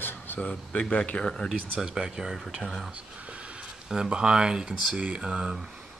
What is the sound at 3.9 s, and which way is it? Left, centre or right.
Speech, centre.